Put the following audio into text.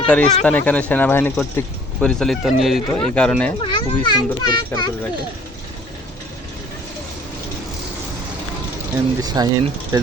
সরকারি স্থান এখানে সেনাবাহিনী কর্তৃক পরিচালিত নিয়োজিত, এই কারণে খুবই সুন্দর পরিষ্কার করে রাখে। MD Shahin.